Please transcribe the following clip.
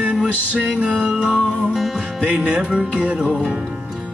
We sing along, they never get old.